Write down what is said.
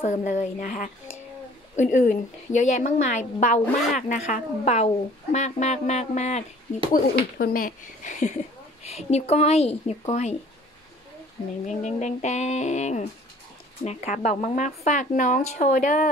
Firm เลยนะคะ อื่นๆ เยอะแยะมากมายเบามากนะคะ เบามากมากมากมากนิ้วอุ้ยอุ้ยทนแม่ นิ้วก้อย นิ้วก้อย แดงแดงแดงแดงแดง นะคะ เบามากๆ ฝากน้อง Shoulder.